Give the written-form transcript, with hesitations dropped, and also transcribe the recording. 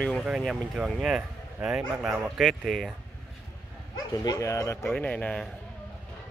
Lưu các anh em bình thường nhá. Đấy, bác nào mà kết thì chuẩn bị đợt tới này là.